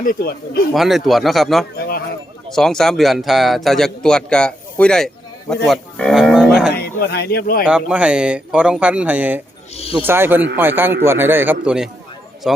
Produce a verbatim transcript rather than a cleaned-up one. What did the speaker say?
ได้ตรวจ บ่ทันได้ตรวจเนาะครับเนาะ แต่ว่า สองสามเดือนถ้าถ้าอยากตรวจก็คุยได้มาตรวจมามามาให้ ตรวจให้เรียบร้อย ครับมาให้พอทองพันธุ์ให้ลูกชายเพิ่นห้อยข้างตรวจให้ได้ครับตัวนี้